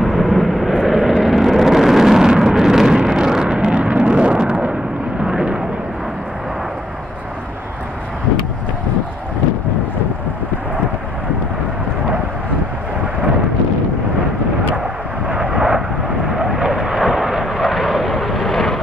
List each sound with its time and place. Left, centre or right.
0.0 s vehicle: centre
15.2 s vehicle: right; by 18.8 s centre